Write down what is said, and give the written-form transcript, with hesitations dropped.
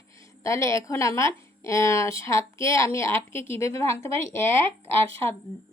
তাহলে এখন আমার 7কে আমি 8কে কীভাবে ভাঙতে পারি? 1 আর 7।